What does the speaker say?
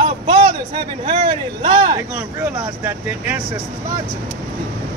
Our fathers have inherited lies. They're going to realize that their ancestors lied to them.